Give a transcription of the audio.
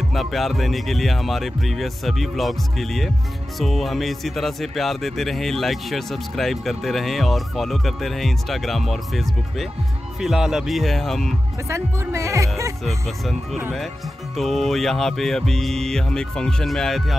इतना प्यार देने के लिए हमारे प्रीवियस सभी व्लॉग्स के लिए। सो हमें इसी तरह से प्यार देते रहें, like share subscribe करते रहें और फॉलो करते रहें इंस्टाग्राम और फेसबुक पे। फ़िलहाल अभी है हम बसंतपुर में। Yes, Basantpur में। तो यहाँ पे अभी हम एक फंक्शन में आए थे।